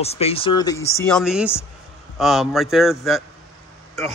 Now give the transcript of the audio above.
Spacer that you see on these, right there, that,